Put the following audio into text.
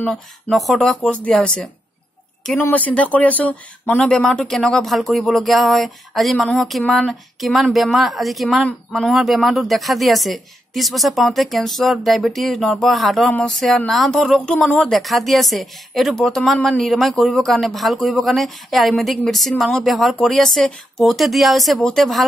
900 টকা কৰ্চ দিয়া হৈছে। কিন্তু মই চিন্তা কৰি আছোঁ, মানুহৰ বেমাৰটো কেনেকুৱা ভাল কৰিবলগীয়া হয়। আজি মানুহৰ কিমান কিমান বেমাৰ, আজি কিমান মানুহৰ বেমাৰটো দেখা দি আছে। 30 বছৰ পাওঁতে কেঞ্চাৰ, ডায়েবেটিছ, নৰ্ভৰ হাৰ্টৰ সমস্যা, নানা ধৰণৰ ৰোগটো মানুহৰ দেখা দি আছে। এইটো বৰ্তমান মানে নিৰাময় কৰিবৰ কাৰণে, ভাল কৰিবৰ কাৰণে এই আয়ুৰ্বেদিক মেডিচিন মানুহে ব্যৱহাৰ কৰি আছে, বহুতে দিয়া হৈছে, বহুতে ভাল।